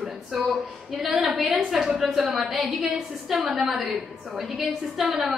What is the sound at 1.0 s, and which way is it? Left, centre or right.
Speech, centre.